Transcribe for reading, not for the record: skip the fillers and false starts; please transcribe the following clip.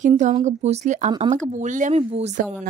কিন্তু আমাকে বললে আমি বুঝতামও না।